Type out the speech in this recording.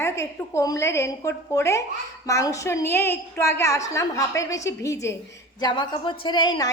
একটু কমলে রেনকোট পরে মাংস নিয়ে একটু আগে আসলাম, হাফের বেশি ভিজে জামা কাপড় ছেড়ে এই।